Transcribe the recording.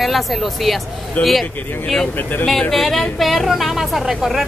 Las celosías. Lo que querían era meter el perro nada más a recorrer.